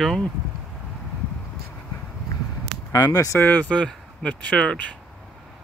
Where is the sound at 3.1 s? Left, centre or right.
Left.